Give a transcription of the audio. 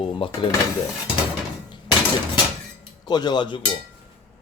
막 그랬는데 이게 꺼져가지고.